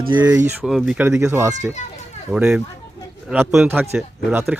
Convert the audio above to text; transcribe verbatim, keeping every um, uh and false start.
যে এই স- বিকালের দিকে সব আসছে, এবারে রাত পর্যন্ত থাকছে, এবার রাতের।